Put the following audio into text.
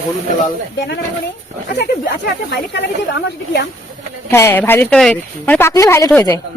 হলুদ লাল। Banana mango নেই? আচ্ছা, একটা ভায়োলেট কালারের যে আম আছে, কি আম? হ্যাঁ, ভায়োলেট কালার, মানে পাকলে ভায়োলেট হয়ে যায়।